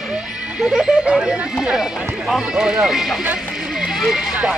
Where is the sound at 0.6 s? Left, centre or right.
Centre.